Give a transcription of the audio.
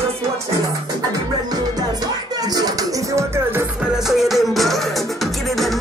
Just watch this. I the brand new dance. If you want girl, just smile and show you them. Give it them.